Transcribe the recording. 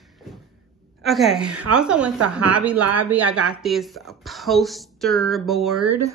Okay, I also went to Hobby Lobby. I got this poster board.